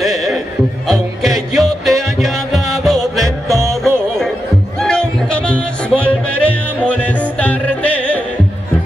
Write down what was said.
Aunque yo te haya dado de todo, nunca más volveré a molestarte.